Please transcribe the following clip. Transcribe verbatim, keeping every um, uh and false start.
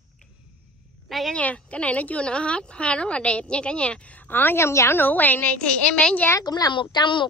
Đây cả nhà, cái này nó chưa nở hết, hoa rất là đẹp nha cả nhà. Ở dòng giảo nữ hoàng này thì em bán giá cũng là một trăm.